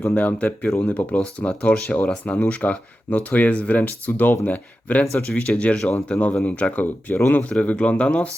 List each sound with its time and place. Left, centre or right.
0.1 s speech: left